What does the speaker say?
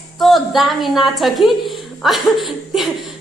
यस्तो दामी नाच्छ कि।